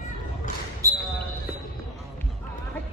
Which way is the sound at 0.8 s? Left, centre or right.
Centre.